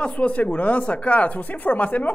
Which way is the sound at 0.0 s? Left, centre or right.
Left.